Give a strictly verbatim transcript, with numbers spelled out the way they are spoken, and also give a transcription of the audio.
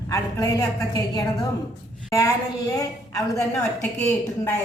അടുക്കളയിലൊക്കെ ചെയ്യണതും വേനലിൽ അവൾ തന്നെ ഒറ്റയ്ക്ക് ഇട്ടിട്ടുണ്ടായിരുന്നു.